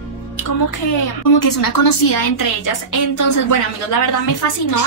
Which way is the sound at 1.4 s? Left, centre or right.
Left.